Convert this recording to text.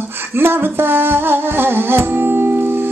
Never that.